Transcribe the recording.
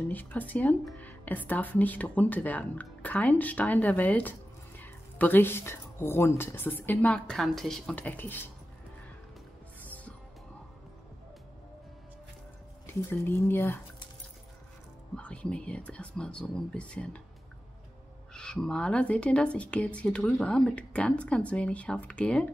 Nicht passieren. Es darf nicht rund werden. Kein Stein der Welt bricht rund. Es ist immer kantig und eckig. So. Diese Linie mache ich mir hier jetzt erstmal so ein bisschen schmaler. Seht ihr das? Ich gehe jetzt hier drüber mit ganz, ganz wenig Haftgel.